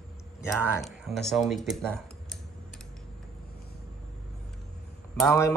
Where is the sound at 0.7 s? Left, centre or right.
Centre.